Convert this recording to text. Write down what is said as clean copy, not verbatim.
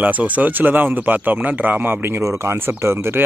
So சர்ச்சில் தான் வந்து பார்த்தோம்னா ட்ராமா அப்படிங்கிற ஒரு கான்செப்ட் வந்துட்டு.